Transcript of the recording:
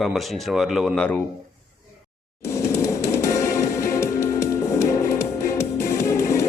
పరామర్శించిన వారిలో ఉన్నారు.